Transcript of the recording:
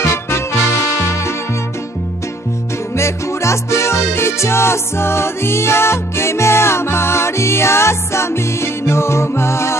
Tú me juraste un dichoso día que me amarías a mí no más.